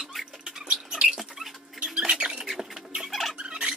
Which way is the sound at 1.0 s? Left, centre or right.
Centre.